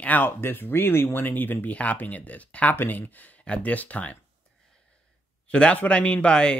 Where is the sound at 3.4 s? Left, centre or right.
Left.